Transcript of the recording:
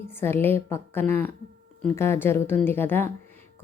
సర్లే పక్కన ఇంకా జరుగుతుంది కదా.